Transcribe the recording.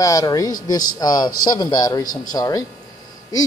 Batteries, this 7 batteries, I'm sorry.